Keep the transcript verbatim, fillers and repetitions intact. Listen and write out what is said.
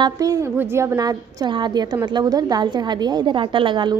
यहाँ पे भुजिया बना चढ़ा दिया था, मतलब उधर दाल चढ़ा दिया, इधर आटा लगा लूँ।